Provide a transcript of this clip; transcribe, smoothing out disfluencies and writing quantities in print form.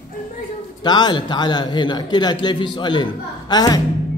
تعالى تعالى هنا كده هتلاقي في سؤال هنا اهي.